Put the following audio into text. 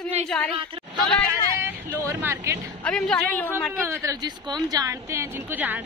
हम जा रहे हैं लोअर मार्केट। अभी हम जा रहे हैं लोअर मार्केट, मतलब जिसको हम जानते हैं, जिनको जान।